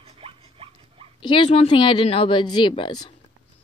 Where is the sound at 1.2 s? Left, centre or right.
Centre.